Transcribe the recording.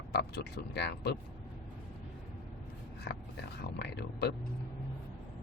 ปรับจุดศูนย์กลางปุ๊บ ครับเดี๋ยวเข้าใหม่ดูปุ๊บ